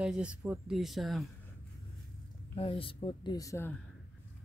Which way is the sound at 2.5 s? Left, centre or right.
Left.